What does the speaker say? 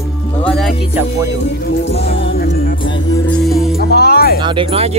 เหมือนว่าจะได้กินเฉาก๊วยอยู่ เอาเด็กน้อย